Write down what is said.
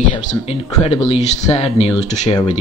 We have some incredibly sad news to share with